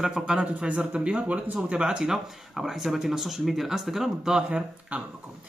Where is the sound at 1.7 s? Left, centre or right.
Right.